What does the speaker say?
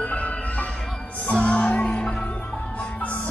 Sorry.